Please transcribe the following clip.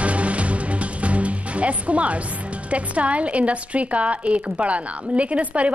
S Kumars textile industry का एक बड़ा नाम, लेकिन इस परिवार।